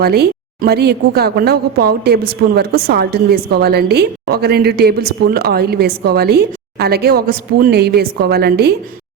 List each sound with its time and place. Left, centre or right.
0.0 s a woman's voice: right